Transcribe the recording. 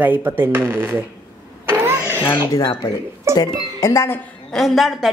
ഇപ്പം തെന്നും കേസ് 440. എന്താണ്?